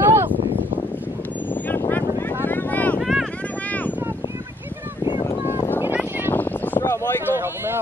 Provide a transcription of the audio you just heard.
Nice throw, Michael. Help him out.